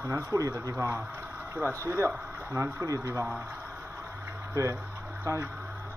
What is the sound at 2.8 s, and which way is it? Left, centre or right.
Speech, right.